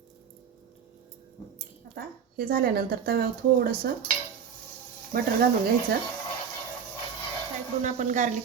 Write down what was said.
आता हे झाल्यानंतर तव्यावर थोडंसं बटर घालून घ्यायचं. साईडून आपण गार्लिक.